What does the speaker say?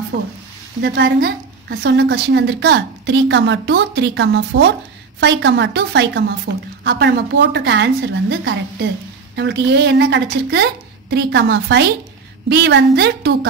4. இதை பாருங்க, நான் சொன்ன கொஸ்டின் வந்திருக்கா? 3, 2, 3, 4, 5, 2, 5, 4. அப்போ நம்ம போட்டிருக்க ஆன்சர் வந்து கரெக்டு. நம்மளுக்கு ஏ என்ன கிடச்சிருக்கு? 3, 5, பி வந்து 2.